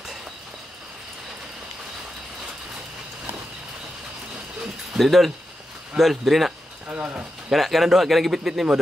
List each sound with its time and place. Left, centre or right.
4.9 s a man's voice: centre
6.9 s speech: right
7.5 s a man's voice: centre